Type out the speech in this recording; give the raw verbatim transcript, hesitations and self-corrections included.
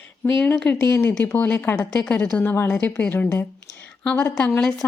വീണു കിട്ടിയ നിധി പോലെ കടത്തെ കരുതുന്ന വളരെ പേരുണ്ട്. അവർ തങ്ങളെ.